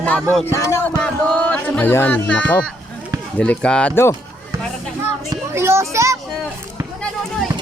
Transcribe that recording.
Umabot. Sana umabot. Ayan, nako. Delikado. Joseph!